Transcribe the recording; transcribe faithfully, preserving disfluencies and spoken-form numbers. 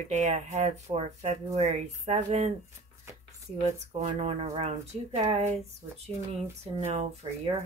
Day ahead for February seventh. See what's going on around you guys, what you need to know for your